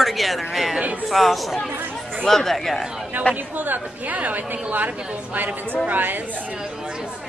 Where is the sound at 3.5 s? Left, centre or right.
Right.